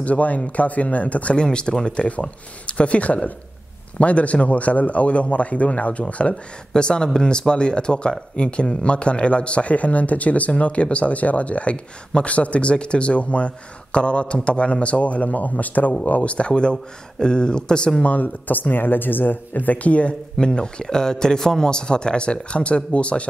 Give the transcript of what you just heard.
زباين كافي ان انت تخليهم يشترون التليفون. ففي خلل، ما يدري شنو هو الخلل أو إذا هم راح يقدرون يعالجون الخلل. بس أنا بالنسبة لي أتوقع يمكن ما كان علاج صحيح ان انت تشيل اسم نوكيا، بس هذا شيء راجع حق مايكروسوفت executives وهم قراراتهم طبعا لما سووها، لما هم اشتروا أو استحوذوا القسم مال تصنيع الأجهزة الذكية من نوكيا. التليفون مواصفاته على سريع: 5 بوصه.